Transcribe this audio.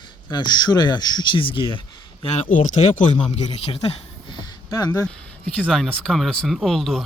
Yani şuraya, şu çizgiye, yani ortaya koymam gerekirdi. Ben de dikiz aynası kamerasının olduğu.